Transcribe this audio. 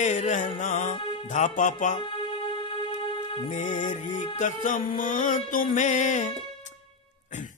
रहना। धा पापा मेरी कसम तुम्हें।